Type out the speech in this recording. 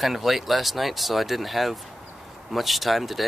Kind of late last night, so I didn't have much time today.